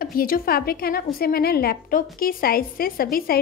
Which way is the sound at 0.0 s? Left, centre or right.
Left.